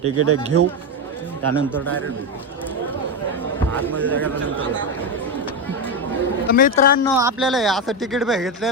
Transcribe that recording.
Ticket एक घेऊ, त्यानंतर डायरेक्ट आतमध्ये गेल्यानंतर. मित्रांनो, आपल्याला हे असं तिकीट भेटलेलं.